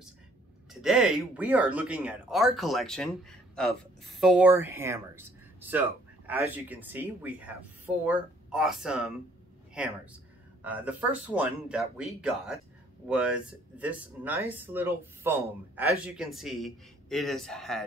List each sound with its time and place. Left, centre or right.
0.7 s speech: centre